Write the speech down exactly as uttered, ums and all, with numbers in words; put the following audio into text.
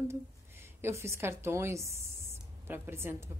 Eu fiz cartões para apresentar.